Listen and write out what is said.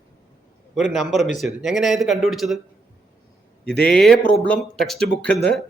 ഒരു number miss ചെയ്തു. എങ്ങനെയാണ് ഇത് കണ്ടുപിടിച്ചത്? ഇതേ പ്രോബ്ലം ടെക്സ്റ്റ് ബുക്കിൽ നിന്ന്.